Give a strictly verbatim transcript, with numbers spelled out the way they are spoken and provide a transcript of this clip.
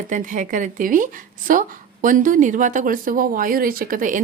ಅಂತ ಹೇಳಿ ಕರಿತೀವಿ. ಸೊ ಒಂದು ನಿರ್ವಾತಗೊಳಿಸುವ ವಾಯುರೇಚಕದ.